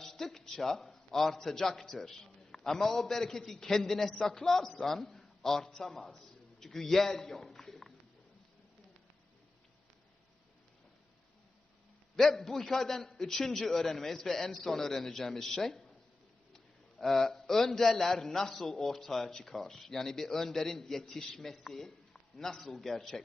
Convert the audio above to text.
Paylaştıkça artacaktır. Ama o bereketi kendine saklarsan artamaz. Çünkü yer yok. Ve bu hikayeden üçüncü öğrenimiz ve en son öğreneceğimiz şey, önderler nasıl ortaya çıkar? Yani bir önderin yetişmesi nasıl gerçek?